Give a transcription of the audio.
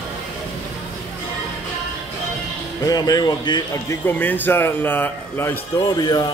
Miren, amigo, aquí comienza la historia.